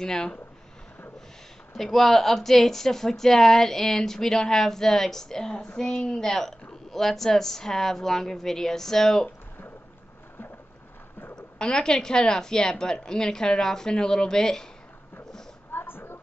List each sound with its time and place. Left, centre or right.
0.0 s speech: centre
1.8 s speech: centre
11.5 s speech: centre
15.7 s a sound: left